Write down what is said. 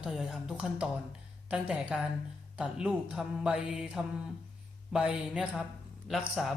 ทยอยทำทุกขั้นตอน ตั้งแต่การตัดลูกทำใบเนี่ยครับรักษา